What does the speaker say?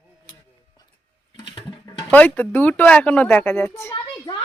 ওই তো দুটো এখনো দেখা যাচ্ছে।